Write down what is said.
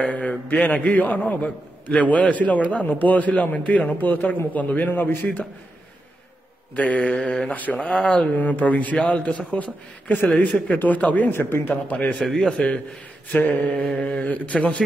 Viene aquí, ah, no, le voy a decir la verdad, no puedo decir la mentira, no puedo estar como cuando viene una visita de nacional, provincial, todas esas cosas, que se le dice que todo está bien, se pintan las paredes ese día, se consigue.